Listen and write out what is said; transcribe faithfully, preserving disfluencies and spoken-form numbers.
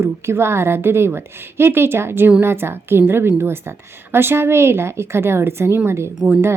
किंवा आराध्य दैवत हे त्याच्या जीवनाचा केंद्रबिंदू असतात. अशा वेळेला एखाद्या अडचणीमध्ये, गोंधळात.